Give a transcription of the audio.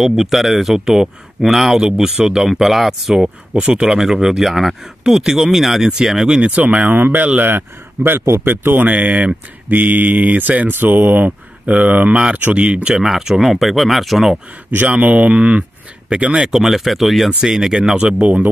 O buttare sotto un autobus o da un palazzo o sotto la metropolitana, tutti combinati insieme. Quindi insomma è un bel polpettone di senso marcio, cioè marcio, no, poi marcio no, diciamo, perché non è come l'effetto degli Ansene che è nauseabondo.